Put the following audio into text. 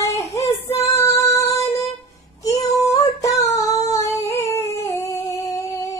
एहसान क्यों उठाए।